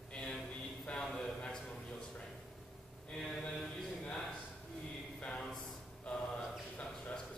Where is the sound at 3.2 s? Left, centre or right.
Centre.